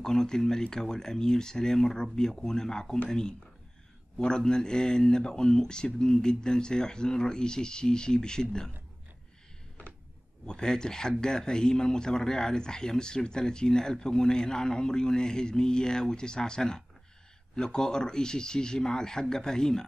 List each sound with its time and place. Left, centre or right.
0.0 s speech: centre
4.5 s speech: centre
10.4 s speech: centre